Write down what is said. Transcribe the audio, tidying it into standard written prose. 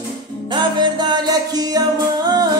Na verdade é que a mãe.